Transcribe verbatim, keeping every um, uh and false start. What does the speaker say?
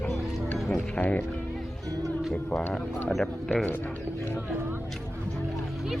เครื่องใช้ ไฟฟ้าอะแดปเตอร์